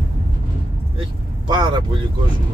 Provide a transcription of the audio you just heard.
Έχει πάρα πολύ κόσμο.